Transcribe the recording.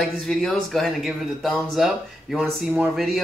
Like these videos, go ahead and give it a thumbs up. If you want to see more videos.